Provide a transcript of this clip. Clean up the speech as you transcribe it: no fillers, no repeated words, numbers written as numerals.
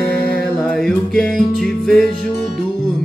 Eu quem te vejo dormir.